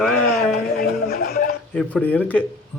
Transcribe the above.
இப்படி இருக்குது.